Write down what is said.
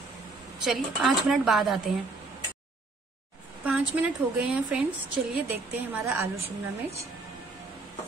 चलिए 5 मिनट बाद आते हैं। 5 मिनट हो गए हैं फ्रेंड्स। चलिए देखते हैं हमारा आलू शिमला मिर्च।